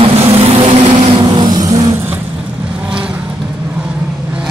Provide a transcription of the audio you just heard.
(no speech)